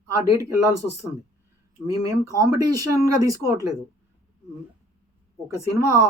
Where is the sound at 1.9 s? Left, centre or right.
Centre.